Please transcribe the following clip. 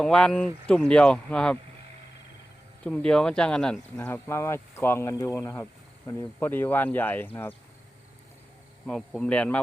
ต้องว่านจุ่มเดียวนะครับ จุ่มเดียวมันจังอันนั้นนะครับ มากองกันอยู่นะครับวันนี้พอดีว่านใหญ่นะครับ มาผมเรียนมา